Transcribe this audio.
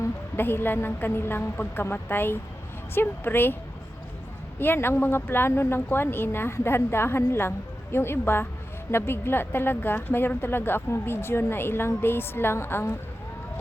Dahilan ng kanilang pagkamatay. Siyempre, yan ang mga plano ng kuan ina, dahan-dahan lang. Yung iba, nabigla talaga. Mayroon talaga akong video na ilang days lang ang